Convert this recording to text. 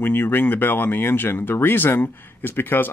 When you ring the bell on the engine. The reason is because